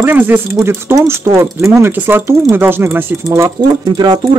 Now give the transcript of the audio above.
Проблема здесь будет в том, что лимонную кислоту мы должны вносить в молоко температуры.